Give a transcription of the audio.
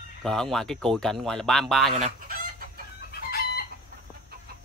Còn ở ngoài cái cùi cạnh ngoài là 33 nha nè.